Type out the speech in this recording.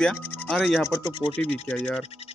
अरे यहाँ पर तो पोटी भी क्या यार।